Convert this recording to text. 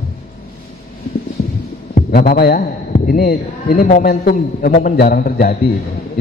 Nggak apa-apa ya. Ini momen jarang terjadi ini.